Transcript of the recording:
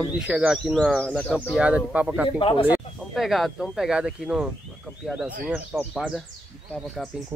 De chegar aqui na campeada de Papa Capim Coleiro. Estamos pegado aqui numa campeadazinha topada de Papa Capim.